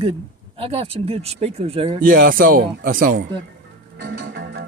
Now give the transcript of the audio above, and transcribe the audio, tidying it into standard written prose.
I got some good speakers there. Yeah, I saw them. I saw them. But.